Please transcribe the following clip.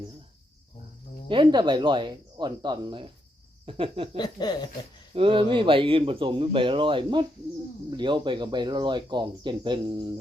เห็นแต่ใบลอยอ่อนตอนเลย เออมีใบอื่นผสมมีใบละร้อยมัด เหลียวไปกับใบละร้อยกองเจนเป็น